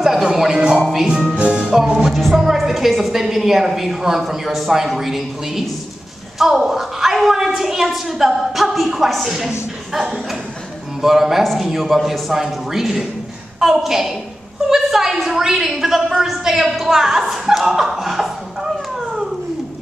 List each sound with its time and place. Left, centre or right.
0.0 s music: centre
2.3 s a woman's voice: centre
11.0 s music: centre
11.4 s a woman's voice: centre
13.6 s music: centre
14.7 s a woman's voice: centre